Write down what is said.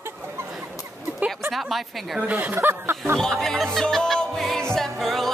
That was not my finger. Love is always.